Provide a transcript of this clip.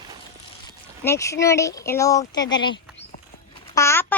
Next ನೋಡಿ, ಎಲ್ಲ ಹೋಗ್ತಾ ಇದಾರೆ ಪಾಪ.